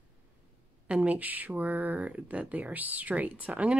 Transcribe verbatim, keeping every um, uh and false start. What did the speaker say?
and make sure that they are straight. So I'm gonna